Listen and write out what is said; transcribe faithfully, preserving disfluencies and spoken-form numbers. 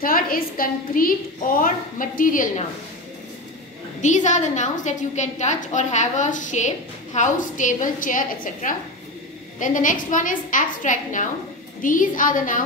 Third is concrete or material noun. These are the nouns that you can touch or have a shape, house, table, chair, et cetera. Then the next one is abstract noun. These are the nouns.